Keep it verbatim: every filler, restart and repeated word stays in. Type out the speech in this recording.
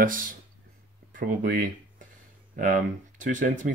This probably um, two centimeters.